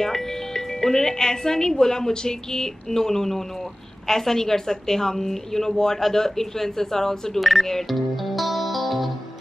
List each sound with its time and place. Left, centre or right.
0.0 s a woman's voice: centre
7.3 s speech: centre
7.9 s music: centre